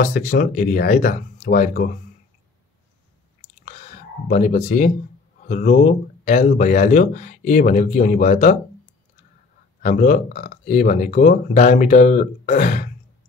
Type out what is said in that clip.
Cross sectional area है त वायरको। भनेपछि रो एल भइहाल्यो। ए भनेको के हुने भयो त हाम्रो? ए भनेको डायमिटर।